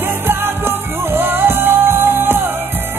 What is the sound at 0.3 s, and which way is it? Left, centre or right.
Music, right.